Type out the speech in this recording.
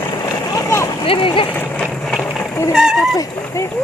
Dili ka. Dili ka.